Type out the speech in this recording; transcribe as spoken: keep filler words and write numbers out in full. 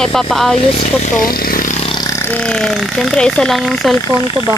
Ipapaayos ko to. And syempre isa lang yung cellphone ko ba.